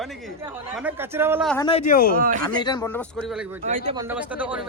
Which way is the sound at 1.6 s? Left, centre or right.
Centre.